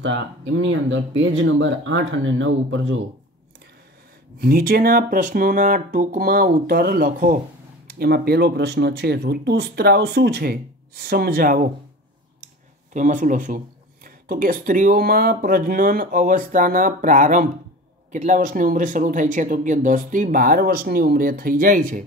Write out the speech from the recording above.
એમની અંદર page number 8 અને 9 ઉપર જુઓ, નીચેના પ્રશ્નોના ટૂંકમાં ઉત્તર લખો. એમાં પહેલો પ્રશ્ન છે, ઋતુસ્ત્રાવ શું છે સમજાવો. તો એમાં શું લખશું? તો કે સ્ત્રીઓમાં પ્રજનન અવસ્થાના પ્રારંભ કેટલા વર્ષની ઉંમરે શરૂ થાય છે? તો કે 10થી 12 વર્ષની ઉંમરે થઈ જાય છે.